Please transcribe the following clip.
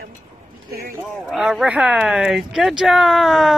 All right. Good job.